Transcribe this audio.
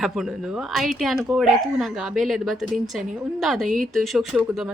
ಆಪುಂಡು. ಐಟ್ ಯಾನ್ ಕೋಡೆ ತೂನಗ ಬೇಲೆದ್ ಬತ್ತುದು ಇಂಚನೆ ಉಂದಾದ ಈತ್ ಶೋಕ್ ಶೋಕುದ.